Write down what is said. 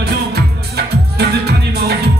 Ҷон, содиқани мавзӯъ.